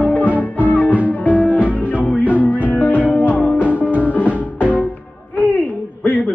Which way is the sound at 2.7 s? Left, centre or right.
Left.